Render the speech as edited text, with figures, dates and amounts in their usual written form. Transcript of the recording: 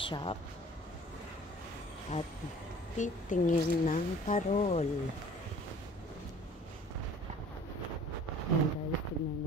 Shop at titingin ng parol. Ayan guys, tignan.